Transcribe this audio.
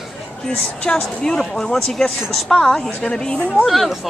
He's just beautiful, and once he gets to the spa, he's going to be even more beautiful.